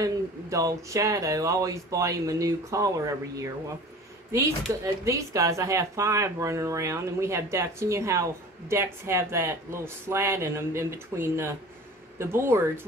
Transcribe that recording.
Own dog, Shadow, I always buy him a new collar every year. Well, these guys, I have 5 running around, and we have decks. And you know how decks have that little slat in them in between the boards.